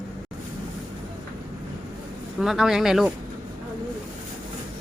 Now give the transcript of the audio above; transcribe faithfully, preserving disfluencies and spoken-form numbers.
มันเอาอย่างไหนลูก?